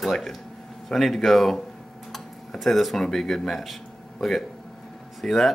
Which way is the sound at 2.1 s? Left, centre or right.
Centre.